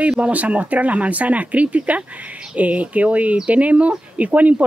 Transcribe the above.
Hoy vamos a mostrar las manzanas críticas que hoy tenemos y cuán importante.